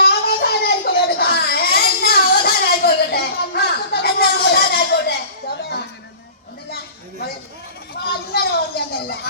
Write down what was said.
അവസാനായിരിക്കും കേട്ടോ. എന്നാ അവസാനായിക്കോട്ടെ. എന്നാ അവസാനായിക്കോട്ടെ. ഒന്നില്ല, അങ്ങനെ പറഞ്ഞല്ല.